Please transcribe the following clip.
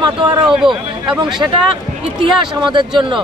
মাতোয়ারা হব এবং সেটা ইতিহাস আমাদের জন্য।